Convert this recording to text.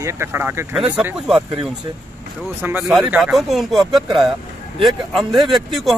मैंने सब कुछ बात करी उनसे, तो सारी बातों को उनको अवगत कराया। एक अंधे व्यक्ति को।